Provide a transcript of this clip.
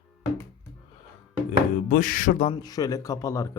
Bu şuradan şöyle kapalı arkadaşlar.